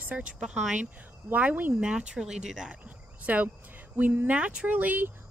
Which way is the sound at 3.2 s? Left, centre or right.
Right.